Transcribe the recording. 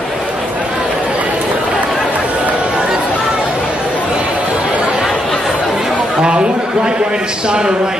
Oh, what a great way to start a race.